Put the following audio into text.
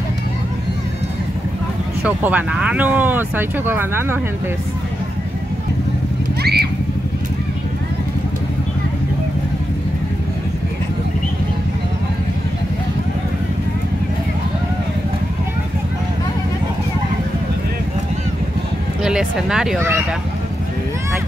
Chocobananos, hay chocobananos, gentes. El escenario, ¿verdad? Sí.